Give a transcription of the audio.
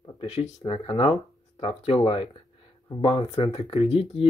Подпишитесь на канал, ставьте лайк. В банк Центркредит.